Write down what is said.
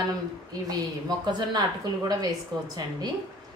మనం ఇవి మొక్కజొన్న అటుకులు కూడా వేసుకోవచ్చండి.